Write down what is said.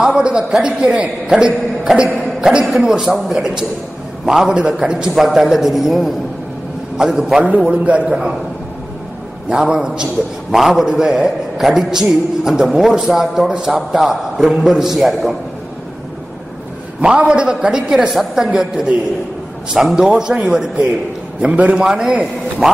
மாவடுவை கடிக்கிறேன், கடு கடு கடுக்குன்னு ஒரு சவுண்ட் கிடைச்சது. மாவடுவை கடிச்சு பார்த்தால தெரியும், அதுக்கு பல்லு ஒழுங்கா இருக்கணும். ஞாபகம் வச்சுங்க, மாவடுவை கடிச்சு அந்த மோர் சாத்தோட சாப்பிட்டா ரொம்ப ருசியா இருக்கும். மாவடுவை கடிக்கிற சத்தம் கேட்டது, சந்தோஷம் இவருக்கு. எம்பெருமானே.